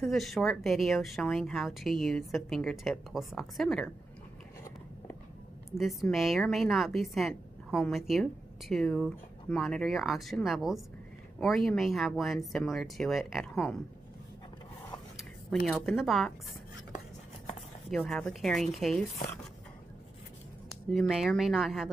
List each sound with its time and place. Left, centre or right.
0.0 s a woman's voice: centre
5.8 s a woman's voice: centre
15.1 s speech: centre
17.9 s a woman's voice: centre
20.9 s a woman's voice: centre